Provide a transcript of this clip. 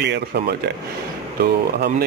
Clear समझ आए। तो हमने।